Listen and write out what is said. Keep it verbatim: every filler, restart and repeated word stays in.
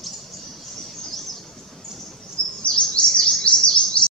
(no speech)